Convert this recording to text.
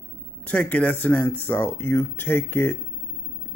take it as an insult. You take it.